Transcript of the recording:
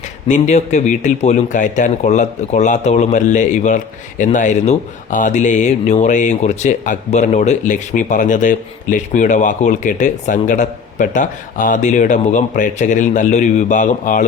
നിന്റെയൊക്കെ വീട്ടിൽ പോലും കയറ്റാൻ കൊള്ളാത്തവളുമല്ലേ ഇവർ എന്നായിരുന്നു ആദിലയെയും നൂറയെയും കുറിച്ച് അക്ബറിനോട് ലക്ഷ്മി പറഞ്ഞത്. ലക്ഷ്മിയുടെ വാക്കുകൾ കേട്ട് സങ്കടപ്പെട്ട ആദിലയുടെ മുഖം പ്രേക്ഷകരിൽ നല്ലൊരു വിഭാഗം.